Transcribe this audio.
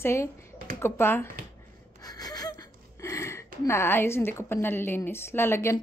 Kasi, hindi ko pa naayos, hindi ko pa nalinis. Lalagyan.